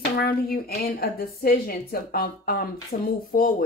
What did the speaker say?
Surrounding you and a decision to move forward.